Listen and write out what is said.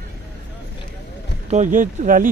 तो ये रैली।